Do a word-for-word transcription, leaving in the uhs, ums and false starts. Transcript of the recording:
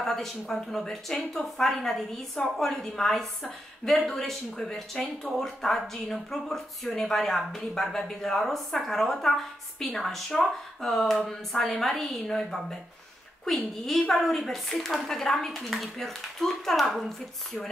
Patate cinquantuno per cento, farina di riso, olio di mais, verdure cinque per cento, ortaggi in proporzione variabili, barbabietola rossa, carota, spinacio, ehm, sale marino e vabbè. Quindi i valori per settanta grammi, quindi per tutta la confezione.